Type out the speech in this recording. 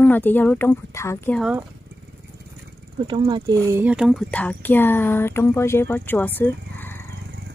Nó chỉ do lúc trong phụt thả kia, lúc trong nó chỉ do trong phụt thả kia, trong bao giấy bao chùa xứ.